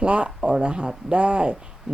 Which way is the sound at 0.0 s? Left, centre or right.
Right.